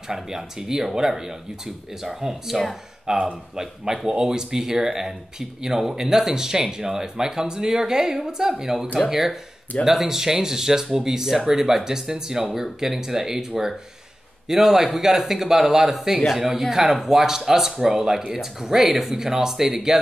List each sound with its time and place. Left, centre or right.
0.1 s speech: centre
2.0 s speech: centre
3.1 s speech: centre
14.5 s speech: centre